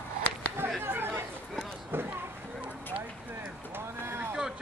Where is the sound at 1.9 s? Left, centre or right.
Right.